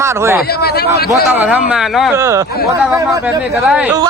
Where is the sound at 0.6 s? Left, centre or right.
Left.